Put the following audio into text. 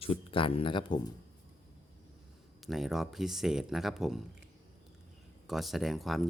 ชุดกันนะครับผม ในรอบพิเศษนะครับผม ก็แสดงความ